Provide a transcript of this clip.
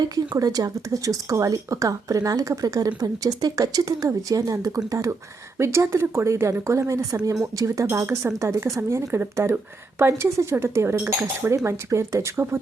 ఆరోగ్యం కూడా జాగ్రత్తగా చూసుకోవాలి. ఒక ప్రణాళిక ప్రకారం పనిచేస్తే ఖచ్చితంగా విజయాన్ని అందుకుంటారు. విద్యార్థులకు కూడా ఇది అనుకూలమైన సమయము. జీవిత భాగస్వామితో అధిక సమయాన్ని గడుపుతారు. పనిచేసే చోట తీవ్రంగా కష్టపడి మంచి పేరు తెచ్చుకోబోతున్నారు.